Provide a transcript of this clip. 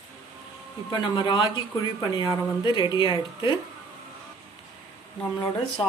இப்போ நம்ம ராகி குழி பணியாரம் வந்து ரெடி ஆகிடுது. நம்மளோட.